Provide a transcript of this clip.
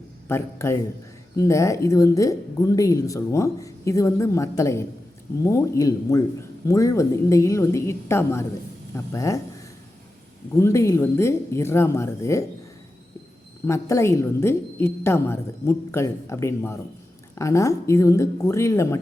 பற்கள். இது வந்து குண்டு இல்னு சொல்லுவோம். இது வந்து மத்தள இல். மு இல் முள். முள் வந்து இந்த இல் வந்து இட்டா மாறுது. அப்போ குண்டு இல் வந்து இர்ரா மாறுது, மத்தள இல் வந்து இட்டா மாறுது, முட்கள் அப்படின்னு மாறும். ஆனால் இது வந்து குறில்ல.